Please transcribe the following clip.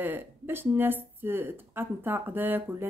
باش الناس تبقى تنتقدك ولا.